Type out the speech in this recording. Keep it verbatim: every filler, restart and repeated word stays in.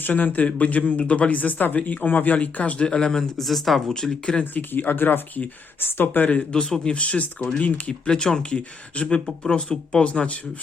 Przynęty, będziemy budowali zestawy i omawiali każdy element zestawu, czyli krętliki, agrafki, stopery, dosłownie wszystko, linki, plecionki, żeby po prostu poznać.